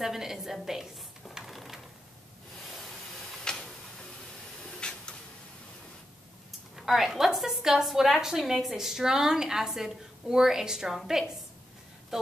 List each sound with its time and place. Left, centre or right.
0.0 s a sound: centre
2.7 s steam: centre
3.4 s tick-tock: centre
4.6 s spray: centre
6.9 s a woman's voice: centre